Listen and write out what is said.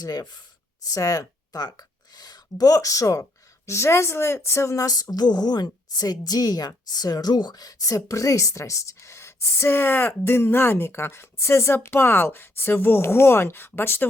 Це так. Бо що? Жезли — це в нас вогонь, це дія, це рух, це пристрасть, це динаміка, це запал, це вогонь. Бачите,